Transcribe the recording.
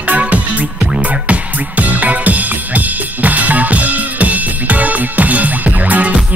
(no speech)